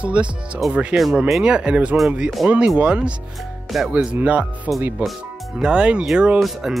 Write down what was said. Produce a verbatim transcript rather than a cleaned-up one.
Lists over here in Romania, and it was one of the only ones that was not fully booked. Nine euros a